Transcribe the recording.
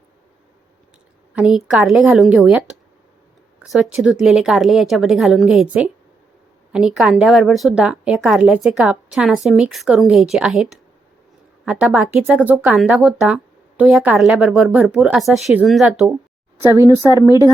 आणि कारले घालून घेऊयात. स्वच्छ धुतलेले कारले याच्यामध्ये घालून घ्यायचे आणि कांद्याबरोबर सुद्धा या कारल्याचे काप छान असे मिक्स करून घ्यायचे आहेत. आता बाकीचा जो कांदा होता तो या कारल्याबरोबर भरपूर असा शिजून जातो. चवीनुसार मीठ.